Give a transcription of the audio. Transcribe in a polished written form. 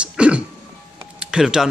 Could have done.